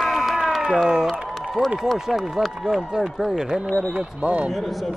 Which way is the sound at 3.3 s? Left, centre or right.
Centre.